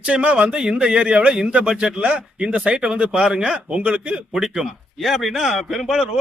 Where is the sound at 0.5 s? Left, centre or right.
Right.